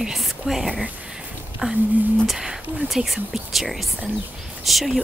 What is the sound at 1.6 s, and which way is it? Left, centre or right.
Speech, centre.